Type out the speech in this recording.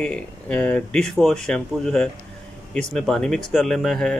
Dish wash shampoo जो है इसमें पानी मिक्स कर लेना है।